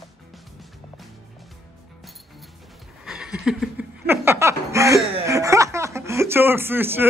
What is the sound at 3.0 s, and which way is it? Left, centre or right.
Laughter, centre.